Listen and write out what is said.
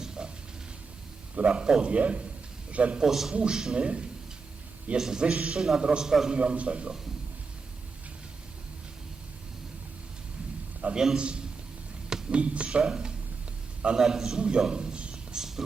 Która powie, że posłuszny jest wyższy nad rozkazującego. A więc Nietzsche, analizując